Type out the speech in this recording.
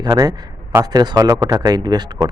এখানে 5 থেকে 6 লক্ষ টাকা ইনভেস্ট করতে।